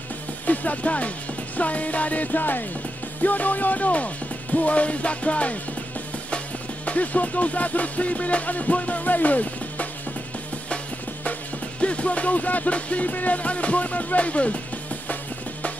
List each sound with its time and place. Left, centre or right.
0.5 s speech: left
1.6 s music: left
6.9 s music: left
11.8 s music: left